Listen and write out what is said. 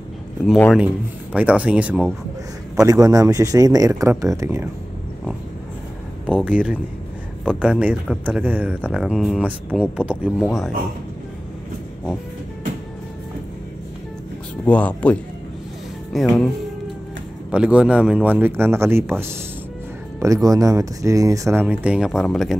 Good morning. Pakita ko sa inyo si Mo. Paliguan namin siya. Siya yung na-aircraft eh. Tingnan nyo. Oh. Pogi rin eh. Pagka na-aircraft talaga, talagang mas pumuputok yung mukha eh. Oh. Mas gwapo eh. Ngayon, paliguan namin, 1 week na nakalipas. Paliguan namin, tapos lilinis na namin yung tenga para malagyan.